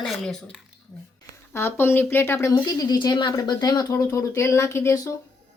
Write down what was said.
બનાવી લેશું. આ અપમની પ્લેટ આપણે મૂકી દીધી છે, એમાં આપણે બધામાં થોડું થોડું તેલ નાખી દેશું.